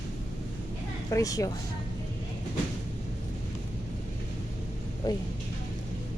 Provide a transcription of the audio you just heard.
Presyo. Uy.